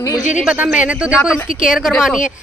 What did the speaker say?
मुझे नहीं पता, मैंने तो देखो इसकी केयर करवानी है।